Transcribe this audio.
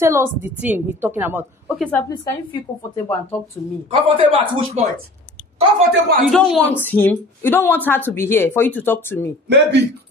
Tell us the thing he's talking about. Okay, sir, please, can you feel comfortable and talk to me? Comfortable at which point? Comfortable at You don't which want him. You don't want her to be here for you to talk to me. Maybe.